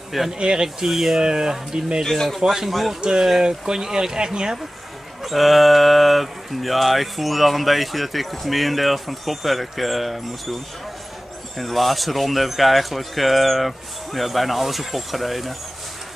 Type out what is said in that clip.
Ja. En Erik die mee de forcing voert, kon je Erik echt niet hebben? Ja, ik voelde wel een beetje dat ik het merendeel van het kopwerk moest doen. In de laatste ronde heb ik eigenlijk, ja, bijna alles op kop gereden.